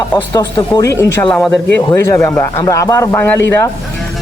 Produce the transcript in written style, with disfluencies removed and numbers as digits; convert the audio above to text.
আস্তে আস্তে করি, ইনশাল্লাহ আমাদেরকে হয়ে যাবে। আমরা আবার বাঙালিরা।